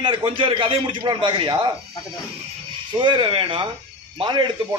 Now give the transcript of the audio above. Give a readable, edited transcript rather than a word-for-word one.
கொஞ்சம் இருக்கு, அதையும் முடிச்சு போடான்னு பாக்குறியா? சுயர வேணாம், மாலை எடுத்து போட.